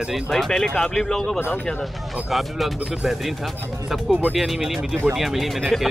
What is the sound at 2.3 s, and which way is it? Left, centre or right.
Speech, centre.